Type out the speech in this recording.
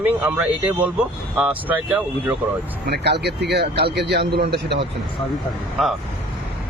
আমরা এটাই বলবো, স্ট্রাইকটা উইথড্র করা হয়েছে। মানে কালকের থেকে, কালকের যে আন্দোলনটা সেটা হচ্ছে না? হ্যাঁ।